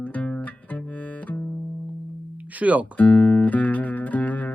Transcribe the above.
Şu yok.